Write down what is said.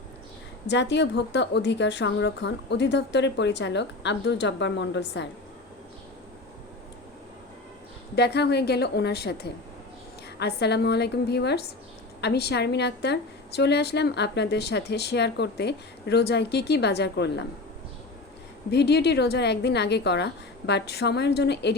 জাতীয় ভোক্তা অধিকার সংরক্ষণ অধিদপ্তরের পরিচালক আব্দুল জব্বার মণ্ডল স্যার। দেখা হয়ে গেল ওনার সাথে। আসসালামু আলাইকুম ভিউয়ার্স, আমি শারমিন আক্তার চলে আসলাম আপনাদের সাথে শেয়ার করতে রোজায় কী কী বাজার করলাম। ভিডিওটি রোজার একদিন আগে করা, বাট সময়ের জন্য।